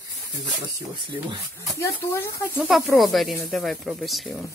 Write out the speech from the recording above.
Ты запросила сливу. Я тоже хочу. Ну попробуй, Арина, давай пробуй сливу.